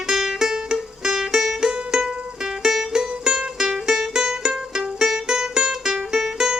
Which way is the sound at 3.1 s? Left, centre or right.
Centre.